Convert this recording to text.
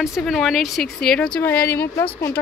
171863। এটা হচ্ছে ভাইয়ার ইমো প্লাস। কোনটা।